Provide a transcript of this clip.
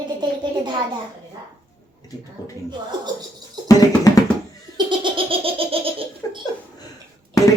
তেরে কেটে ধা ধা। এটা একটু কঠিন। তেরে। তেরে।